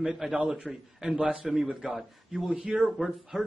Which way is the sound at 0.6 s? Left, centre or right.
Centre.